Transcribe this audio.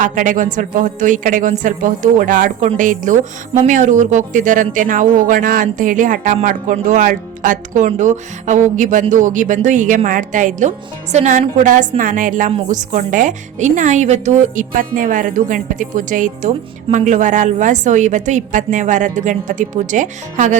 ಆ ಕಡೆಗೆ ಒಂದು ಸ್ವಲ್ಪ ಹೊತ್ತು, ಈ ಕಡೆಗೆ ಒಂದು ಸ್ವಲ್ಪ ಹೊತ್ತು ಓಡಾಡ್ಕೊಂಡೇ ಇದ್ಲು. ಮಮ್ಮಿ ಅವ್ರು ಊರಿಗೆ ಹೋಗ್ತಿದ್ದಾರಂತೆ, ನಾವು ಹೋಗೋಣ ಅಂತ ಹೇಳಿ ಹಠ ಮಾಡಿಕೊಂಡು ಹತ್ಕೊಂಡು ಹೋಗಿ ಬಂದು ಹೋಗಿ ಬಂದು ಹೀಗೆ ಮಾಡ್ತಾ ಇದ್ಲು. ಸೊ ನಾನು ಕೂಡ ಸ್ನಾನ ಎಲ್ಲ ಮುಗಿಸ್ಕೊಂಡೆ. ಇನ್ನು ಇವತ್ತು 20ನೇ ವಾರದ್ದು ಗಣಪತಿ ಪೂಜೆ ಇತ್ತು, ಮಂಗಳವಾರ ಅಲ್ವಾ. ಸೊ ಇವತ್ತು 20ನೇ ವಾರದ್ದು ಗಣಪತಿ ಪೂಜೆ. ಹಾಗಾಗಿ.